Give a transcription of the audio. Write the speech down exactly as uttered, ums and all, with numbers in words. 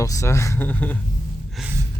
Все.